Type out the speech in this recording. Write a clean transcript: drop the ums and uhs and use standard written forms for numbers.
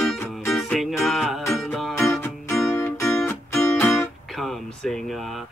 Come sing along. Come sing.